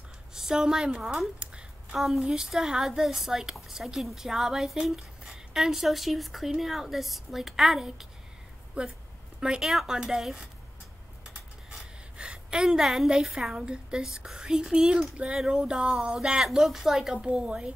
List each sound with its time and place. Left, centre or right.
0.3 s a woman's voice: centre
1.4 s a sound: centre
2.0 s a woman's voice: centre
8.8 s speech: centre
9.6 s a woman's voice: centre